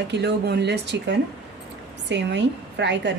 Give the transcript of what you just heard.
Kilo boneless chicken सेवई fry करना।